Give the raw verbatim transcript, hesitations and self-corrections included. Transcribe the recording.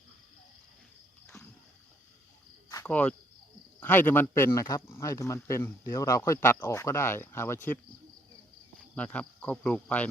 ก็ ให้แต่มันเป็นนะครับ ให้แต่มันเป็น เดี๋ยวเราค่อยตัดออกก็ได้หาว่าชิด นะครับ ก็ปลูกไป